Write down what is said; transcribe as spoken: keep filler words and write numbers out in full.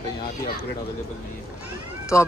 यहाँ भी upgrade available नहीं है। तो।